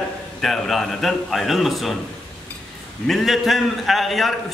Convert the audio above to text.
دەۋرانىدىن ئايرىلمىسۇن. مىللىتىم ئەغيار.